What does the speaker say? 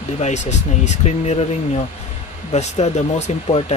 Devices na i-screen mirroring nyo. Basta the most important